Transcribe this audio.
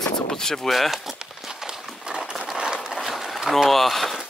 Co potřebuje. No a